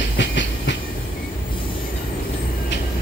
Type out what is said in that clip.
(no speech)